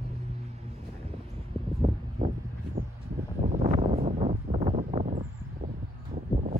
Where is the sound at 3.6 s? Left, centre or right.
Centre.